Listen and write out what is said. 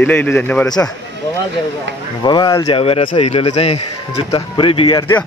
हिलो हिलो झन्ने परेछ, बवाल झ्याउ भएर छ। हिलोले चाहिँ जुत्ता पुरै बिगारिदियो।